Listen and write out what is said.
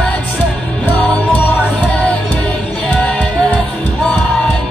No more hanging in line.